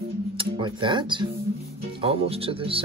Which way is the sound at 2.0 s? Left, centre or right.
Centre.